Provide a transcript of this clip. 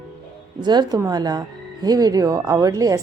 जर तुम्हाला ही व्हिडिओ आवडली.